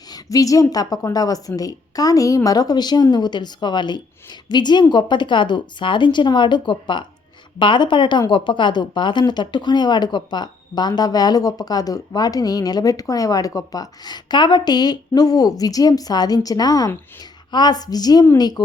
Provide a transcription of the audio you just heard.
విజయం తప్పకుండా వస్తుంది. కానీ మరొక విషయం నువ్వు తెలుసుకోవాలి. విజయం గొప్పది కాదు, సాధించిన వాడు గొప్ప. బాధపడటం గొప్ప కాదు, బాధను తట్టుకునేవాడు గొప్ప. బాంధవ్యాలు గొప్ప కాదు, వాటిని నిలబెట్టుకునేవాడు గొప్ప. కాబట్టి నువ్వు విజయం సాధించినా ఆ విజయం నీకు.